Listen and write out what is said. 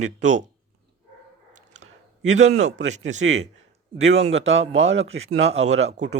ಇತ್ತು. ಇದನ್ನು ಪ್ರಶ್ನಿಸಿ ದಿವಂಗತ ಬಾಲಕೃಷ್ಣ ಅವರ ಕುಟುಂಬ.